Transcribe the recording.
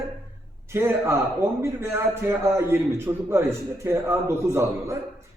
TA11 veya TA20, çocuklar için de TA9 alıyorlar.